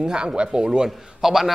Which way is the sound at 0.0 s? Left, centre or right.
Right.